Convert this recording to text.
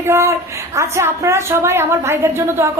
আচ্ছা, আপনারা সবাই আমার ভাইদের জন্য দোয়া।